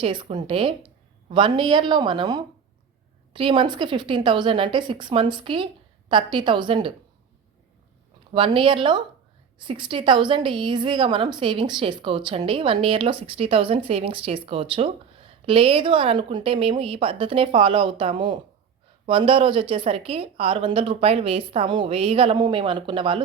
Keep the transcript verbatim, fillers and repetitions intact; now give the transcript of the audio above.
చేసుకుంటే వన్ ఇయర్లో మనం త్రీ మంత్స్కి ఫిఫ్టీన్ థౌజండ్ అంటే సిక్స్ మంత్స్కి thirty thousand, one ఇయర్లో సిక్స్టీ థౌజండ్ ఈజీగా మనం సేవింగ్స్ చేసుకోవచ్చండి. వన్ ఇయర్లో sixty thousand savings చేసుకోవచ్చు. లేదు అని అనుకుంటే మేము ఈ పద్ధతినే ఫాలో అవుతాము, వందో రోజు వచ్చేసరికి ఆరు వందల రూపాయలు వేస్తాము, వేయగలము మేము అనుకున్న వాళ్ళు.